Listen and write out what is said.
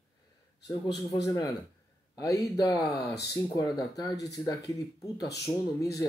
Você não conseguiu fazer nada. Aí dá 5 horas da tarde, te dá aquele puta sono miserável.